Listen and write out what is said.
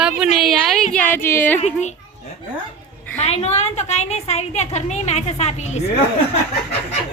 બાપુને આવી ગયા છે. બાય નો આવે ને તો કાંઈ નહીં, સાવી દે ઘરની મેં હાથે સા પી લઈશ.